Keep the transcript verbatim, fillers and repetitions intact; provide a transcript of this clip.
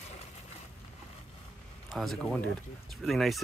How's it going, dude? It's really nice.